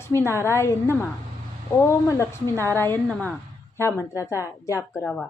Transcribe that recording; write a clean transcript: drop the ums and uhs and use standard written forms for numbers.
लक्ष्मीनारायण नमा, ओम लक्ष्मीनारायण नमा ह्या मंत्राचा जाप करावा.